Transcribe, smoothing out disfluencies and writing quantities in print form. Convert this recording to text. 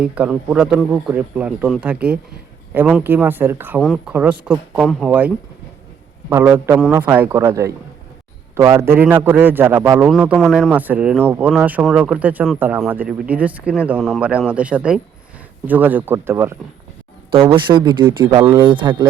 কারণ পুরাতন পুকুরে প্লান্টন থাকে এবং কি মাছের খাওন খরচ খুব কম হওয়ায় ভালো একটা মুনাফা আয় করা যায়। তো আর দেরি না করে যারা ভালো উন্নত মানের মাছের রেণু পোনা সংগ্রহ করতে চান, তারা আমাদের ভিডিওর স্ক্রিনে দেওয়া নাম্বারে আমাদের সাথে যোগাযোগ করতে পারেন। তো অবশ্যই ভিডিওটি ভালো লেগে থাকলে।